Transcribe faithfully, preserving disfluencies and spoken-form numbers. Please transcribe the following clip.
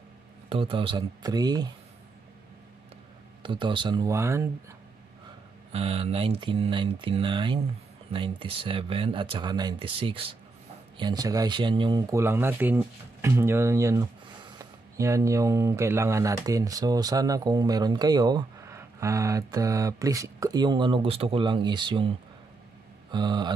two thousand three, two thousand one, uh, nineteen ninety-nine, ninety-seven, at saka ninety-six. Yan siya guys, yan yung kulang natin. Yan, yan, yan yung kailangan natin. So sana kung meron kayo at uh, please, yung ano gusto ko lang is yung uh,